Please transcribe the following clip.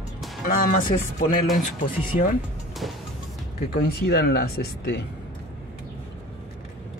Nada más es ponerlo en su posición, que coincidan las.